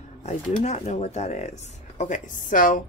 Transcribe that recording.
I do not know what that is. Okay, so.